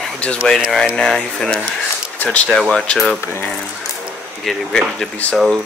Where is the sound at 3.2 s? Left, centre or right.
Left.